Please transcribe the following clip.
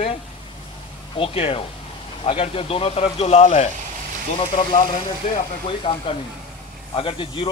Okay है वो। अगर जो दोनों तरफ जो लाल है, दोनों तरफ लाल रहने से अपने कोई काम का नहीं है। अगर जो जीरो।